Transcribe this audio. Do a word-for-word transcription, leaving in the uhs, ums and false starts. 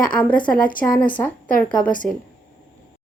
आमरसाला छान असा तडका बसेल.